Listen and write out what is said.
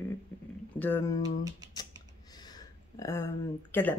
qui a de la